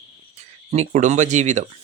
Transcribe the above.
ഇനി കുടുംബജീവിതം.